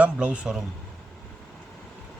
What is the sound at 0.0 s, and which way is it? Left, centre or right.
Speech, centre.